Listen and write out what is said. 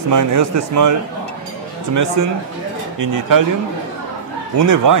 Mein erstes Mal zum Essen in Italien ohne Wein.